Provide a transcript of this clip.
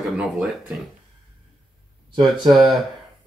Like a novelette thing. So it's.